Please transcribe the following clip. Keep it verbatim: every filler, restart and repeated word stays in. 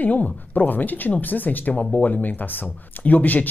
Nenhuma. Provavelmente a gente não precisa se a gente ter uma boa alimentação. E o objetivo